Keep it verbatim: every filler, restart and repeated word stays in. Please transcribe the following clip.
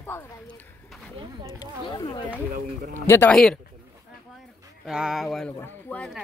¿Ya te vas a ir? Ah, bueno, pues.